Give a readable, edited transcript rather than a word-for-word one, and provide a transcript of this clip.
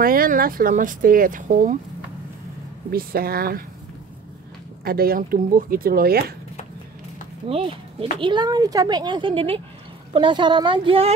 Lumayan lah selama stay at home bisa ada yang tumbuh gitu loh ya. Nih, jadi hilang nih cabenya. Saya jadi penasaran aja.